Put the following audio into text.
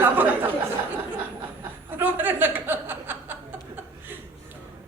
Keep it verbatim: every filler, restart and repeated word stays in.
फक्त. बरोबर आहे ना का?